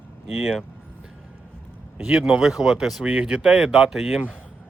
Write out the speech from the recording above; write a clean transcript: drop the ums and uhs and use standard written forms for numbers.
І гідно виховати своїх дітей, дати їм.